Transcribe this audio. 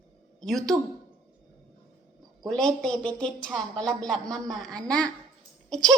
YouTube. Kulete, petitang, palablab, mama, ana. Eh,